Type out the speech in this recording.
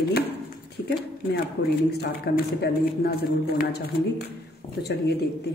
ठीक है, मैं आपको रीडिंग स्टार्ट करने से पहले इतना ज़रूर बोलना चाहूँगी। तो चलिए देखते हैं।